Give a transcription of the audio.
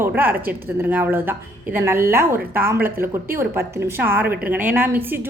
பவுடரை அரைச்சி எடுத்துகிட்டு வந்துருங்க. அவ்வளோதான். இதை நல்லா ஒரு தாம்பளத்தில் கொட்டி ஒரு 10 நிமிஷம் ஆற விட்டுருங்க. ஏன்னா மிக்சி.